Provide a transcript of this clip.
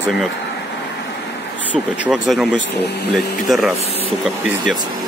Займет. Сука, чувак занял мой стол. Блять, пидорас, сука, пиздец.